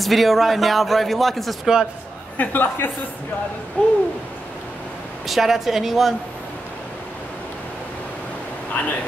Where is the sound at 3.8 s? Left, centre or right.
Left.